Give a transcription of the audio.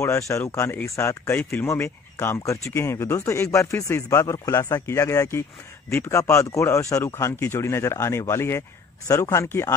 और शाहरुख खान एक साथ कई फिल्मों में काम कर चुके हैं। तो दोस्तों एक बार फिर से इस बात पर खुलासा किया गया कि दीपिका पादुकोण और शाहरुख खान की जोड़ी नजर आने वाली है। शाहरुख खान की।